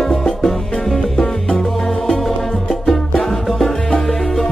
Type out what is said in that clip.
Contigo, ya no regreso.